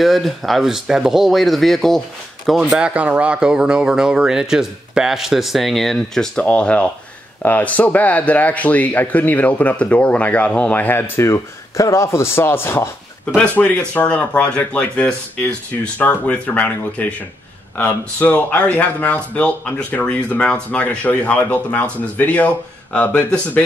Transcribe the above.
Good. I had the whole weight of the vehicle going back on a rock over and over and over, and it just bashed this thing in just to all hell. It's so bad that actually I couldn't even open up the door when I got home. I had to cut it off with a Sawzall. The best way to get started on a project like this is to start with your mounting location. So I already have the mounts built. I'm just going to reuse the mounts. I'm not going to show you how I built the mounts in this video, but this is